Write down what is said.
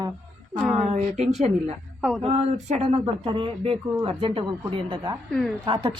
Tension ಇಲ್ಲ. Sudden ಆಗಿ ಬರ್ತಾರೆ, ಬೇಕು ಅರ್ಜೆಂಟಾಗಿ ಹೊಲ್ಕೊಡಿ ಅಂದಾಗ ಆ ತಕ್ಷಣ.